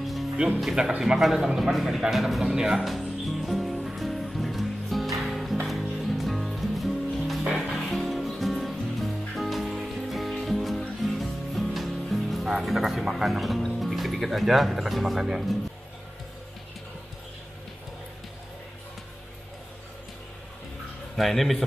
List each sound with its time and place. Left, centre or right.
0.7 s a man's voice: centre
2.4 s speech: centre
2.8 s music: centre
12.6 s a man's voice: centre
13.6 s music: centre
13.8 s speech: centre
21.2 s a man's voice: centre